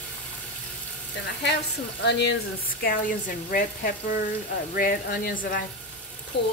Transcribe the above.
Then I have some onions and scallions and red pepper, red onions that I pulled.